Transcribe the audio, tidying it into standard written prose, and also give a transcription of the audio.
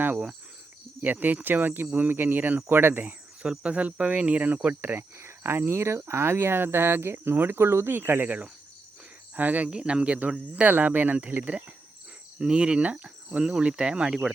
ನಾವು ಯಥೇಚ್ಛವಾಗಿ ಭೂಮಿಗೆ ನೀರನ್ನು ಕೊಡದೆ ಸ್ವಲ್ಪ ಸ್ವಲ್ಪವೇ ನೀರನ್ನು ಕೊಟ್ಟರೆ ಆ ನೀರು ಆವಿಯಾದ ಹಾಗೆ ನೋಡಿಕೊಳ್ಳುವುದು ಈ ಕಳೆಗಳು. ಹಾಗಾಗಿ ನಮಗೆ ದೊಡ್ಡ ಲಾಭ ಏನಂತ ಹೇಳಿದರೆ ನೀರಿನ ಒಂದು ಉಳಿತಾಯ ಮಾಡಿಕೊಡ್ತದೆ.